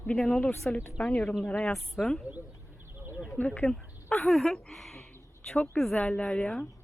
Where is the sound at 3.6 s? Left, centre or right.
Centre.